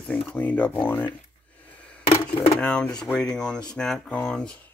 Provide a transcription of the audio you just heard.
Everything cleaned up on it. So now I'm just waiting on the Snapcons.